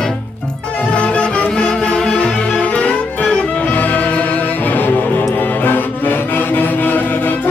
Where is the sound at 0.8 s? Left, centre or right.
Left.